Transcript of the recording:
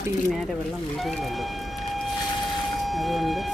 നേരെ വെള്ളം വീഴില്ലല്ലോ, അതുകൊണ്ട്.